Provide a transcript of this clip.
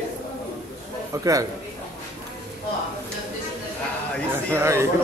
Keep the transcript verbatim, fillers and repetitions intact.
Ó, Cleber. Aí sim. Aí.